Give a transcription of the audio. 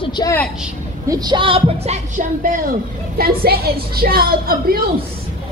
To church. The Child Protection Bill can say it's child abuse.